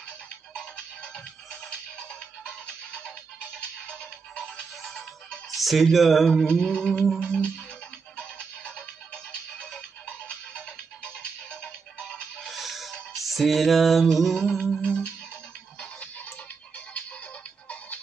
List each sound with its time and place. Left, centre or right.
0.6 s music: centre
5.5 s speech: centre
6.4 s mantra: centre
8.2 s music: centre
12.4 s music: centre
15.8 s music: left